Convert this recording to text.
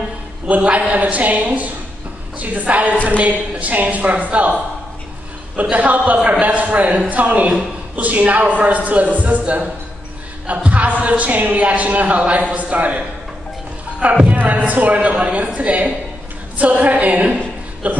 Would life ever change? She decided to make a change for herself. With the help of her best friend, Tony, who she now refers to as a sister, a positive chain reaction in her life was started. Her parents, who are in the audience today, took her in. The